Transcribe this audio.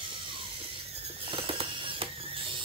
(no speech)